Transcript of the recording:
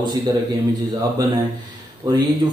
उसी तरह के इमेजेस आप बनाएं। और ये जो